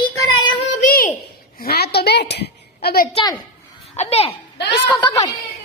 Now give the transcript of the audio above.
कर आया हूँ अभी। हाँ तो बैठ, अबे चल, अबे इसको पकड़।